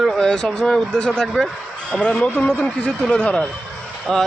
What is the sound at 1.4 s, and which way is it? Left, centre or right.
Speech, left.